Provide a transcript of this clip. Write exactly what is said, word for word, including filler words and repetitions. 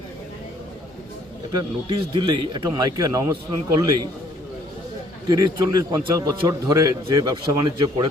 একটা নোটিশ দিলেই, একটা মাইকে অ্যানাউন্সমেন্ট করলেই তিরিশ, চল্লিশ, পঞ্চাশ বছর ধরে যে ব্যবসা বাণিজ্য করে।